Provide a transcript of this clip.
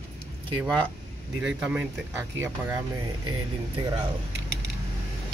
que va directamente aquí a apagarme el integrado.